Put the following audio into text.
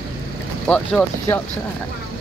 What sort of shop's that?